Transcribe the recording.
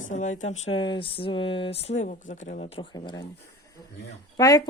І там ще з сливок закрила трохи варення. Ні. Па як.